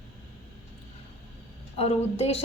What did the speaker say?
ಅವರ ಉದ್ದೇಶ.